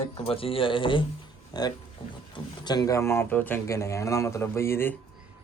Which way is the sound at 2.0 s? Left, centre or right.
Centre.